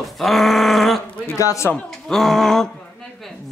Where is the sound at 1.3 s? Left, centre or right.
Left.